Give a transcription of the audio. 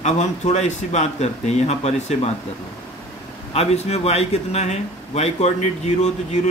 अब हम थोड़ा इससे बात करते हैं, यहाँ पर इससे बात कर लो। अब इसमें y कितना है, y coordinate 0 तो 0।